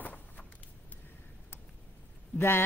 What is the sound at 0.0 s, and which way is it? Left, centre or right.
Vehicle, left.